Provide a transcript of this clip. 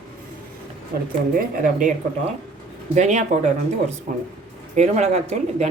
அடுத்து வந்து அது அப்படியே இருக்கட்டும். தனியா பவுடர் வந்து 1 ஸ்பூனு, வெறும் மிளகாத்தூள்.